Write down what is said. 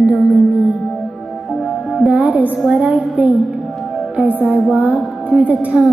And only me. That is what I think as I walk through the tunnel.